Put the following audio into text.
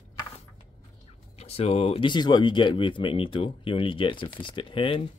So this is what we get with Magneto. He only gets a fisted hand.